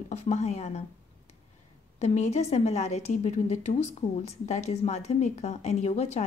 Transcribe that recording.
of Mahayana. The major similarity between the two schools, that is Madhyamika and Yogachara,